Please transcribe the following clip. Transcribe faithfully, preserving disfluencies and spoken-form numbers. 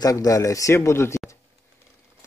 Так далее. Все будут.